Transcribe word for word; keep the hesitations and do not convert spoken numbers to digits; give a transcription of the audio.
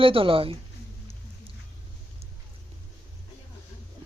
তো লয়।